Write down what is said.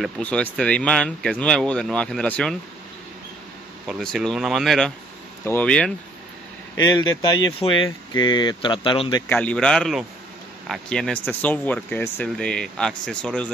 Le puso este de imán, que es nuevo, de nueva generación, por decirlo de una manera. Todo bien. El detalle fue que trataron de calibrarlo aquí en este software, que es el de accesorios.